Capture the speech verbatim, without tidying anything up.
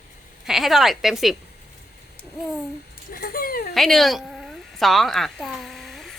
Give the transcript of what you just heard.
ให้ให้เท่าไหร่เต็มสิบ หนึ่ง ให้หนึ่งสองอ่ะ สาม